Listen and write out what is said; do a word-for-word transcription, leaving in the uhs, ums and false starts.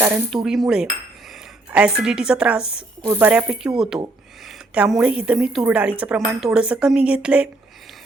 कारण तुरीमुळे ॲसिडिटीचा त्रास हो बऱ्यापैकी होतो. त्यामुळे इथं मी तूर डाळीचं प्रमाण थोडंसं कमी घेतलं आहे.